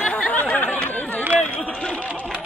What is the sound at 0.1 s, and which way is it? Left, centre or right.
Chatter, left.